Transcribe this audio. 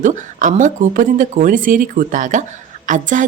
ಅಮ್ಮ ಕೋಪದಿಂದ ಕೋಣೆ ಸೇರಿ ಕೂತಾಗ ಅಜ್ಜ.